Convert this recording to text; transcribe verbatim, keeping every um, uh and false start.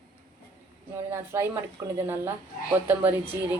ನೋಡಿ, ನಾನು ಫ್ರೈ ಮಾಡಿಟ್ಕೊಂಡಿದ್ದೇನಲ್ಲ ಕೊತ್ತಂಬರಿ, ಜೀರಿಗೆ.